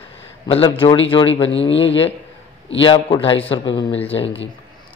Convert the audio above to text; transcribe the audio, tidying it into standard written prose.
मतलब जोड़ी जोड़ी बनी हुई है ये आपको 250 रुपये में मिल जाएंगी।